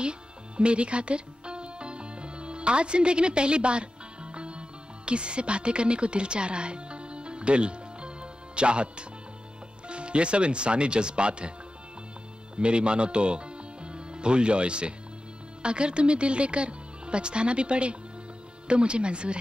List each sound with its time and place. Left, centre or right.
0.0 s music: right
9.8 s speech: right
12.5 s speech: right